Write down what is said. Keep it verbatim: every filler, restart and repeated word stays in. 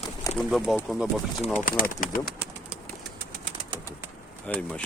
Bunu da balkonda bakıcının altına attıydım. Bakın. Hey maşallah.